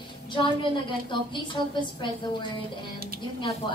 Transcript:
Genre na ganito, please help us spread the word. And yun nga po,